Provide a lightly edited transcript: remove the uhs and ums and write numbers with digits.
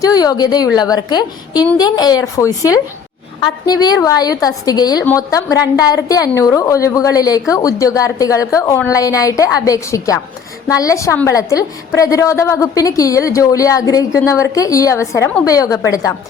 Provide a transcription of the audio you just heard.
2 യോഗ്യതയുള്ളവർക്ക് Indian എയർഫോഴ്സിൽ Agniveer വായു തസ്തികയിൽ മൊത്തം 2500 ഒഴിവുകളിലേക്ക് ഉദ്യോഗാർത്ഥികൾക്ക് ഓൺലൈനായിട്ട് അപേക്ഷിക്കാം. നല്ല ശമ്പളത്തിൽ പ്രതിരോധ വകുപ്പിന് കീഴിൽ ജോലി ആഗ്രഹിക്കുന്നവർക്ക് ഈ അവസരം ഉപയോഗപ്പെടുത്താം.